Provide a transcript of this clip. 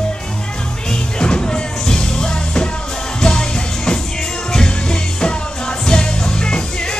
Couldn't be sound, I said I miss you.